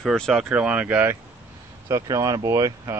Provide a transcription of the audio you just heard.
For a South Carolina guy, South Carolina boy.